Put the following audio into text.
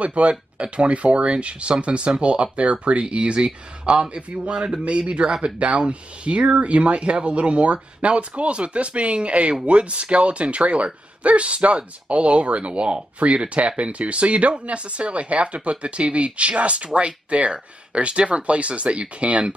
Put a 24-inch, something simple up there, pretty easy. If you wanted to maybe drop it down here, you might have a little more. Now what's cool is with this being a wood skeleton trailer, there's studs all over in the wall for you to tap into, so you don't necessarily have to put the TV just right there. There's different places that you can